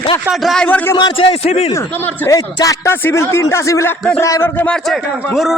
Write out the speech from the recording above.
একটা ড্রাইভারকে মারছে এই সিভিল, এই চারটা সিভিল, তিনটা সিভিল একটা ড্রাইভারকে মারছে। গরুর।